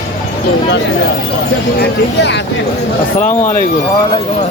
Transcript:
আসসালামু আলাইকুম।